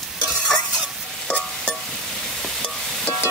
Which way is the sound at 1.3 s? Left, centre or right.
Centre.